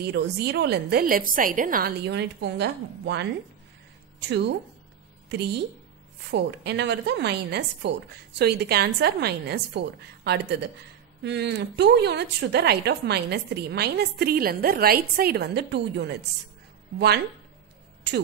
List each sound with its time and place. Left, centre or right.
0.0 s a woman's voice: right
4.3 s a woman's voice: right
18.1 s a sound: right